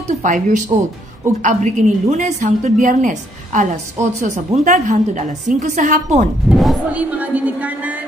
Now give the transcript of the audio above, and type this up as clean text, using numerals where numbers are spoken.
To 5 years old. Ug abri kini Lunes hangtod Biyernes, alas 8 sa buntag hangtod alas 5 sa hapon. Hopefully, mga ginikanan.